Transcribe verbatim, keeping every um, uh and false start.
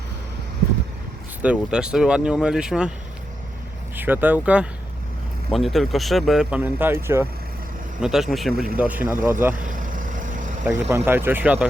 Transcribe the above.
Z tyłu też sobie ładnie umyliśmy światełka, bo nie tylko szyby, pamiętajcie, my też musimy być widoczni na drodze. Także pamiętajcie o światłach.